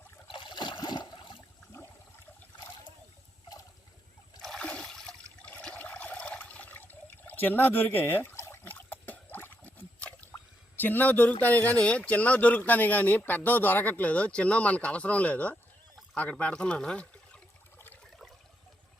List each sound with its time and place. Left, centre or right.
0.5 s water: left
1.7 s a sound: left
4.4 s toilet flush: centre
5.4 s water: centre
10.3 s speech: left